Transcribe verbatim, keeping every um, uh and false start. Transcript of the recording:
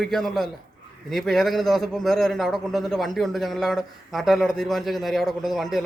എന്നുള്ളതല്ല. ഇനിയിപ്പോൾ ഏതെങ്കിലും ദിവസം ഇപ്പം വേറെ ആരുണ്ട് അവിടെ കൊണ്ടുവന്നിട്ട് വണ്ടിയുണ്ട്, ഞങ്ങളവിടെ നാട്ടുകാരിലവിടെ തീരുമാനിച്ചേക്കുന്ന കാര്യം അവിടെ കൊണ്ടുവന്ന് വണ്ടി.